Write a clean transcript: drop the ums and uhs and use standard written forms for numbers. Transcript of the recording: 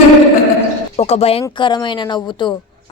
ఒక భయంకరమైన నవ్వుతో.